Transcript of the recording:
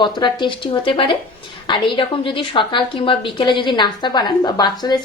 কতটা টেস্টি হতে পারে। আর এই রকম যদি সকাল কিংবা বিকেলে যদি নাস্তা বানান বা বাচ্চাদের।